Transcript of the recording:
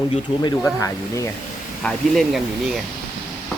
YouTube ให้ดูก็ถ่ายอยู่นี่ไง ถ่ายพี่เล่นกันอยู่นี่ไง